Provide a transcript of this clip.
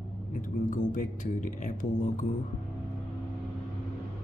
It will go back to the Apple logo.